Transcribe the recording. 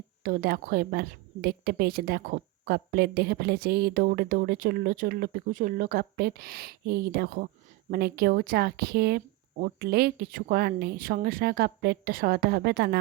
তো দেখো এবার দেখতে পেয়েছে, দেখো কাপ প্লেট দেখে ফেলেছে, এই দৌড়ে দৌড়ে চললো চললো পিকু চললো কাপ প্লেট। এই দেখো, মানে কেউ চা খেয়ে উঠলে কিছু করার নেই, সঙ্গে সঙ্গে কাপ প্লেটটা সরাতে হবে, তা না।